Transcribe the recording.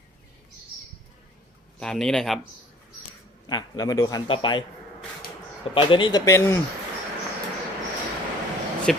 ตามนี้เลยครับ อ่ะ เรามาดูคันต่อไป ต่อไปตัวนี้จะเป็น